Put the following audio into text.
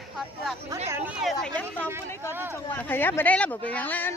เอาแถวนี้ขยับต่อพูดได้ก่อนที่ช่องว่าง ขยับไปได้แล้ว บ่เป๋นหยังละ